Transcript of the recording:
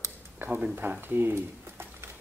เขาเป็นพระที่